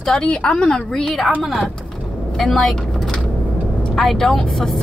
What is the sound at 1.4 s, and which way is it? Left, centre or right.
Speech, centre.